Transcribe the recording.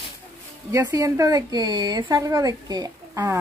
Yo siento de que es algo de que